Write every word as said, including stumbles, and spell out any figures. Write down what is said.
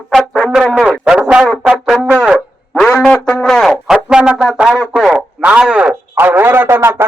ಇಪ್ಪತ್ತೊಂದರಲ್ಲಿ ಎರಡ್ ಸಾವಿರದ ಇಪ್ಪತ್ತೊಂದು ಏಳನೇ ತಿಂಗಳು ಹದಿನಾಲ್ಕನೇ ತಾರೀಕು ನಾವು ಆ ಹೋರಾಟನ.